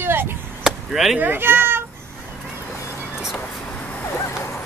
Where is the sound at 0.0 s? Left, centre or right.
Right.